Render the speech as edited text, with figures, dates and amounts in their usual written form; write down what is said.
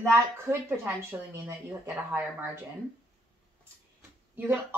That could potentially mean that you get a higher margin. You can